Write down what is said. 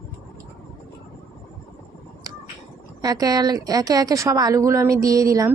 একে একে একে সব আলুগুলো আমি দিয়ে দিলাম।